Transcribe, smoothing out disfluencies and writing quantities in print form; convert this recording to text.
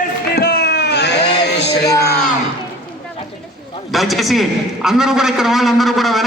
దయచేసి అందరూ కూడా ఇక్కడ వాళ్ళందరూ కూడా.